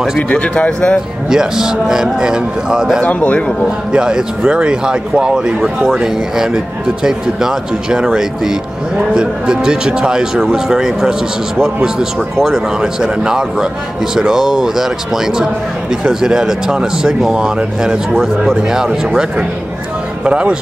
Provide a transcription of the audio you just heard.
Have you digitized that? Yes, and that's unbelievable. Yeah, it's very high quality recording, and the tape did not degenerate. The digitizer was very impressed. He says, "What was this recorded on?" I said, "A Nagra." He said, "Oh, that explains it, because it had a ton of signal on it, and it's worth putting out as a record." But I was